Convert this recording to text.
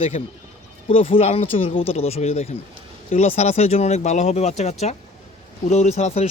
দেখেন পুরো ফুল আনার চোখের কবুতরটা দর্শক, এই যে দেখেন, এগুলো সারাসারির জন্য অনেক ভালো হবে, বাচ্চা কাচ্চা উড়াউড়ি সারাসারি।